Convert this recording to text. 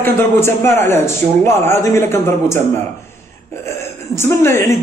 كنضربوا تماره على هذا الشيء، والله العظيم الا كنضربوا تماره. نتمنى يعني.